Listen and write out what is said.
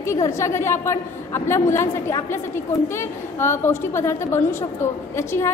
की घरच्या घरी आपण आपल्या मुलांसाठी, आपल्यासाठी कोणते पौष्टिक पदार्थ बनवू शकतो याची ह्या.